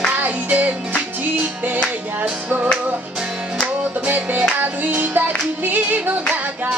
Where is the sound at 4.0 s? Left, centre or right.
Right.